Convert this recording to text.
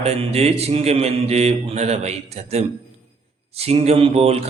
என்று சிங்கம் என்று உணர வைத்தது. சிங்கம் போல்.